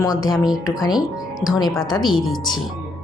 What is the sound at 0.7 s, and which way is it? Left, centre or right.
Music, centre.